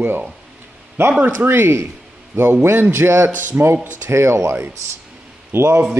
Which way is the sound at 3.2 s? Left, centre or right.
Right.